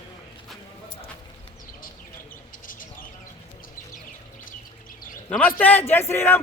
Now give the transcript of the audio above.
నమస్తే, జై శ్రీరామ్.